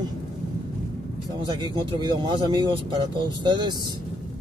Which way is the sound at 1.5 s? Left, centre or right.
Centre.